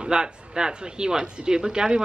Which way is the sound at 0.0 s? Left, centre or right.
Right.